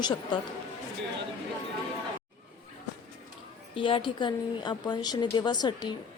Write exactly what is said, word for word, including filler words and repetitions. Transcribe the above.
शकतात. या ठिकाणी आपण शनिदेवासाठी.